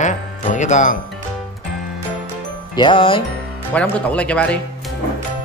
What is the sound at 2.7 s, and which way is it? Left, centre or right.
Music, centre.